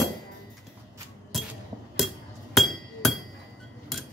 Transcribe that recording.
(no speech)